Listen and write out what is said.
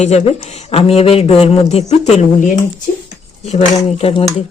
যাবে। আমি এবার ডোয়ের মধ্যে একটু তেল গুলিয়ে নিচ্ছি। এবার আমি এটার মধ্যে